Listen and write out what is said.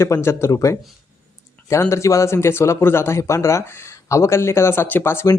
75 रुपये. त्यानंतरची बाजार समिती आहे सोलापूर, जात आहे पांढरा. आवक आलेली 1705 क्विंटल.